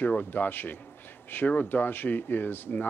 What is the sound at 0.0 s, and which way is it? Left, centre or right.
Speech, left.